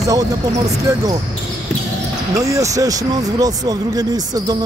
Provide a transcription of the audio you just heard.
Zachodniopomorskiego. No i jeszcze Śląsk Wrocław, drugie miejsce w